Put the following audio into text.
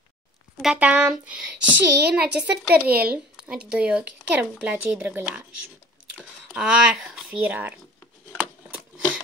Gata! Și în acest sertărel are doi ochi, chiar îmi place, e drăgălaș. Ah, firar!